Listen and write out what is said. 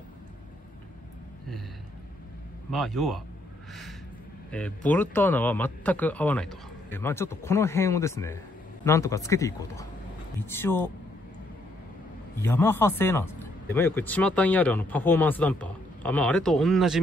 まあ要は、ボルト穴は全く合わないと。まあちょっとこの辺をですね、なんとかつけていこうと。一応、ヤマハ製なんですね。まあよく巷にあるパフォーマンスダンパー。まああれと同じ。